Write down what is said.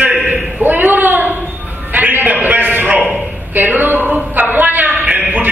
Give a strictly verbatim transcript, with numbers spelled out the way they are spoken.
Said, Uyuno "Bring the best robe Kelunu ruk kamwanya. And put.